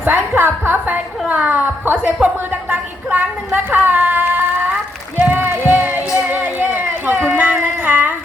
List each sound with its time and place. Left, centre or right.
0.0 s a woman's voice: right
2.2 s a sound: right
7.3 s music: right